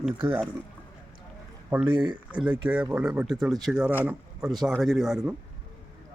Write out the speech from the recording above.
നിൽക്കുകയായിരുന്നു. പള്ളിയിലേക്ക് വെട്ടിത്തെളിച്ച് കയറാനും ഒരു സാഹചര്യമായിരുന്നു.